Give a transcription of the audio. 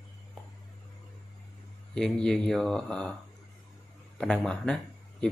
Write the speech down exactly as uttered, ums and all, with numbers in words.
យើងយើងយកប៉ុណ្ណឹងមកណា។